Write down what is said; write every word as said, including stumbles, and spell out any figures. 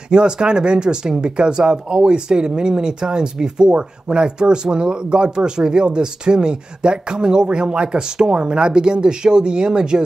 You know, it's kind of interesting because I've always stated many, many times before when I first, when God first revealed this to me, that coming over him like a storm, and I began to show the images.